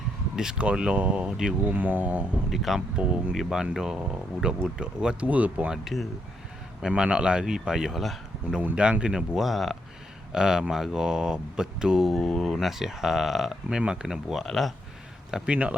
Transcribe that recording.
Di sekolah, di rumah, di kampung, di bandar, budak-budak, orang tua pun ada. Memang nak lari payahlah. Undang-undang kena buat. Marah, betul, nasihat, memang kena buat lah. Tapi nak